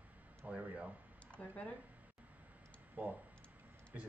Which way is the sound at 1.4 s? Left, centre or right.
Left.